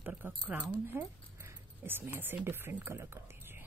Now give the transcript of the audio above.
ऊपर का क्राउन है, इसमें ऐसे डिफरेंट कलर कर दीजिए।